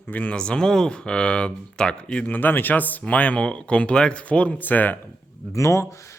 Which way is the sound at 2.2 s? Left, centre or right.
Left.